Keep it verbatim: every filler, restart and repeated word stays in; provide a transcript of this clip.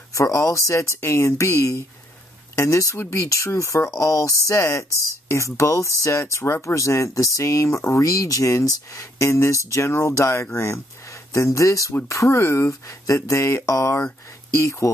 For all sets A and B, and this would be true for all sets if both sets represent the same regions in this general diagram. Then this would prove that they are equal.